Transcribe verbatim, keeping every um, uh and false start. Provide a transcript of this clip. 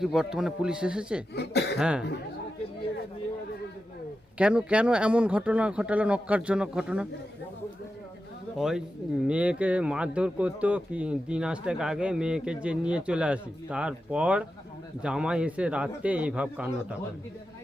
কি বর্তমানে পুলিশ এসেছে? হ্যাঁ। কেন কেন এমন ঘটনা ঘটালো, নক্কারজনক ঘটনা? ওই মেয়েকে মারধর করতো কি দিন আষ্টেক আগে মেয়েকে যে নিয়ে চলে আসি, তারপর জামাই এসে রাত্রে এইভাব কাণ্ডটা করে।